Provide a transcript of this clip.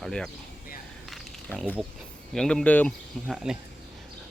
เขาเรียก อย่างอุปกยังเดิมๆนะฮะนี่